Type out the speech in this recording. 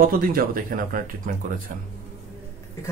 কতদিন যাবত এখানে আপনারা ট্রিটমেন্ট করেছেন?